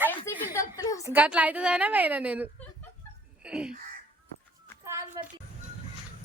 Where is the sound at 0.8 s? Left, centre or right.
Centre.